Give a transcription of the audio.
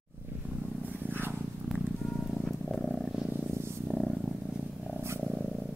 (no speech)